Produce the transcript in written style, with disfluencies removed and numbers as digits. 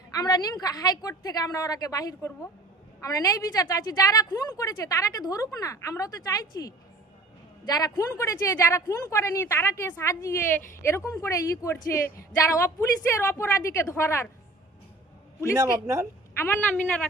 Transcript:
আমরা নিম হাইকোর্ট থেকে আমরা ওরাকে বাহির করব। আমরা নেই বিচার চাইছি। যারা খুন করেছে তারাকে ধরুক না, আমরা তো চাইছি। যারা খুন করেছে, যারা খুন করেনি তারাকে সাজিয়ে এরকম করে করছে, যারা পুলিশের অপরাধীকে ধরার। কি নাম আপনার? আমার নাম মিনারা।